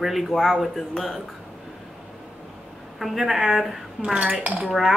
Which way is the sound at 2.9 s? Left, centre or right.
Centre.